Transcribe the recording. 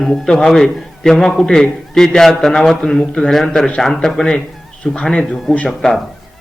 मुक्त व्हावे, तेव्हा कुठे ते त्या तणावातून मुक्त झाल्यानंतर शांतपणे सुखाने झोपू शकतात.